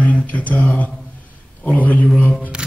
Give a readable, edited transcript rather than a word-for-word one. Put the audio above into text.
In Qatar, all over Europe.